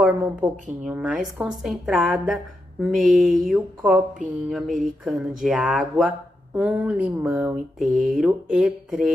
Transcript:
Forma um pouquinho mais concentrada, meio copinho americano de água, um limão inteiro e